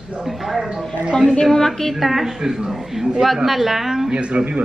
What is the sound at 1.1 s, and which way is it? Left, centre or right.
Speech, right.